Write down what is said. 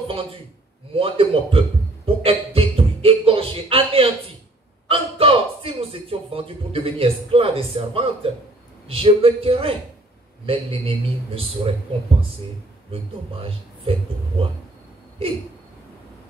Vendus, moi et mon peuple, pour être détruits, égorgés, anéantis. Encore, si nous étions vendus pour devenir esclaves et servantes, je me tairais. Mais l'ennemi ne saurait compenser le dommage fait au roi. Et